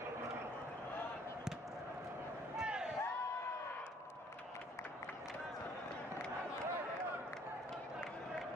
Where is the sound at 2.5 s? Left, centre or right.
Centre.